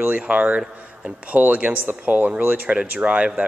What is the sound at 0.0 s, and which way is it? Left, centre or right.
Speech, right.